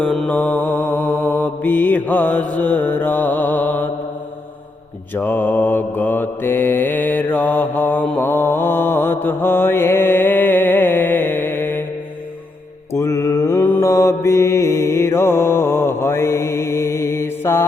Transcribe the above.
নবী হজরত জগতে রহমত হয়ে কুল নবীর হয়।